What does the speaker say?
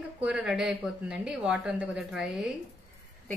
కూర రెడీ అయిపోతుందండి. వాటర్ అంతా కొద్దిగా డ్రై అయ్యి.